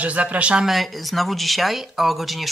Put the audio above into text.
Zapraszamy znowu dzisiaj o godzinie